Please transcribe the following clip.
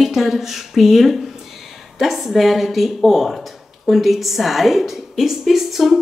Ritterspiel, das wäre die Ort. Und die Zeit ist bis zum